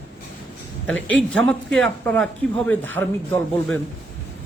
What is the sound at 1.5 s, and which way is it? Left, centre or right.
A man's voice, centre.